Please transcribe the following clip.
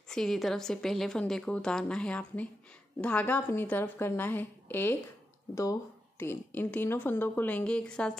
सीधी तरफ से पहले फंदे को उतारना है आपने, धागा अपनी तरफ करना है। 1 2 3, इन तीनों फंदों को लेंगे एक साथ।